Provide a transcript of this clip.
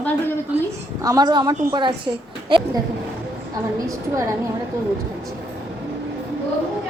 আমারও, আমার টুম্পার আছে। দেখো, আমার মিষ্টু আর আমি, আমরা তরমুজ খাচ্ছি।